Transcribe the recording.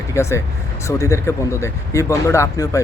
ঠিক আছে? সৌদিদেরকে বন্ধ দেয়। এই বন্ধটা আপনিও পাইবেন।